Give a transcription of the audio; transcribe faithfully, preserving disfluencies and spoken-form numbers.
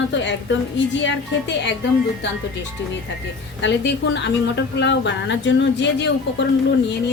তো একদম ইজি আর খেতে একদম দুর্দান্ত টেস্টি হয়ে থাকে। তাহলে দেখুন, আমি মটর পোলাও বানানোর জন্য যে যে উপকরণগুলো নিয়ে নিয়ে।